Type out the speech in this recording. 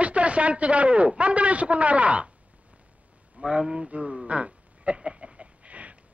Mister శాంతి గారు మందు వేసుకున్నారా? మందు.